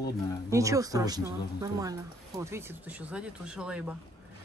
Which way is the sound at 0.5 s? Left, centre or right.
Centre.